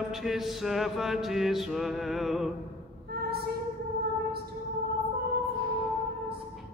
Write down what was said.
His servant Israel. As he promised to our forefathers.